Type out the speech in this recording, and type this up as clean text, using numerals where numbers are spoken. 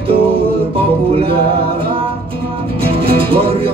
Popular. Corrió.